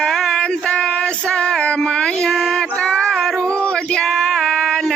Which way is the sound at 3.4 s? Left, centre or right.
Left.